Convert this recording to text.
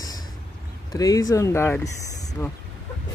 Três andares, ó.